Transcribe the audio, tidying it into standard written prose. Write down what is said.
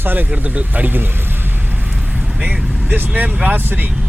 മസാലയൊക്കെ എടുത്തിട്ട് അടിക്കുന്നുണ്ട്. This name Rasri.